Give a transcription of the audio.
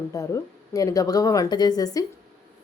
ఉంటారు. నేను గబగబా వంట చేసేసి.